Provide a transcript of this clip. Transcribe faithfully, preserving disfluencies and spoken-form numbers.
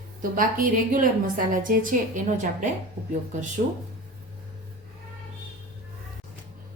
તો બાકી રેગ્યુલર મસાલા જે છે એનો જ આપણે ઉપયોગ કરશું.